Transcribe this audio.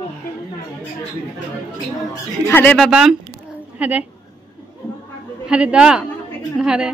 Hade babam. Hade. Hade da. Hade.